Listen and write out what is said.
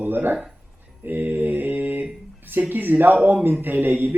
Olarak 8 ila 10 bin TL gibi.